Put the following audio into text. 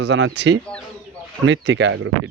জানাচ্ছি মৃত্তিকা অ্যাগ্রোফিড।